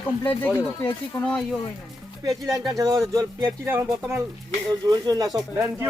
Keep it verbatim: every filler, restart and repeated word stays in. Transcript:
Complain যে কিন্তু পেয়েছি, কোনো ইয়ে হয় না। পিএইচই লাইন টানছে, জল পিএইচই এখন বর্তমান জুড়ন না সব।